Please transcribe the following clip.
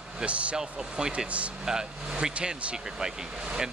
The self-appointed pretend secret Viking. And